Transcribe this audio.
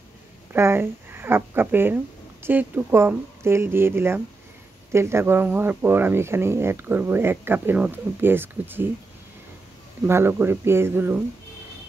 প্রায় হাফ কাপের চেয়ে একটু কম তেল দিয়ে দিলাম। তেলটা গরম হওয়ার পর আমি এখানে অ্যাড করব 1 কাপের মতন পেঁয়াজ কুচি। ভালো করে পেঁয়াজগুলো